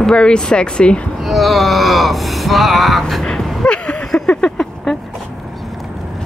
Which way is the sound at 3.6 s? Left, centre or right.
Centre.